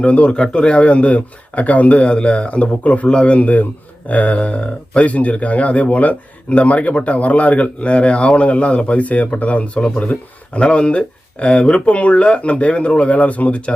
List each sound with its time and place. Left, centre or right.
0.0 s speech: left